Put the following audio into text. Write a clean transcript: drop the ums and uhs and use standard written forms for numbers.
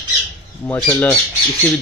माशाल्लाह इसके भी।